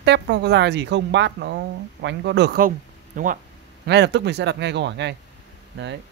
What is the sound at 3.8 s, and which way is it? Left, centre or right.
Speech, right.